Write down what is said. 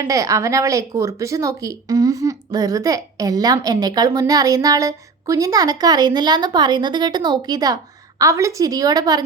അവൻ അവളെ കൂർപ്പിച്ചു നോക്കി. വെറുതെ എല്ലാം എന്നേക്കാൾ മുന്നേ അറിയുന്ന ആള് കുഞ്ഞിന്റെ അനക്കം അറിയുന്നില്ല എന്ന് പറയുന്നത് കേട്ട് നോക്കിയതാ. അവള് ചിരിയോടെ പറഞ്ഞു.